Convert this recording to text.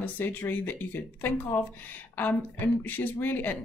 Surgery that you could think of, and she's really,